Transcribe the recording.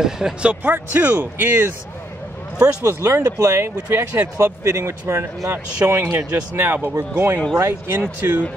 So part two is, first was learn to play, which we actually had club fitting, which we're not showing here just now, but we're going right into